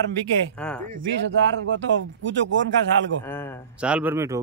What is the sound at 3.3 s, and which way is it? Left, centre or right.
Speech, centre.